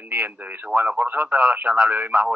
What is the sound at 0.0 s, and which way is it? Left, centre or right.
Radio, right.